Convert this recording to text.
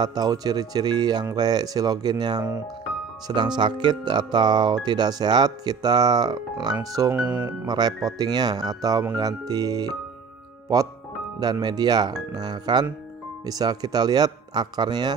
tahu ciri-ciri anggrek Coelogyne yang sedang sakit atau tidak sehat, kita langsung merepotingnya atau mengganti pot dan media. Nah, kan bisa kita lihat akarnya.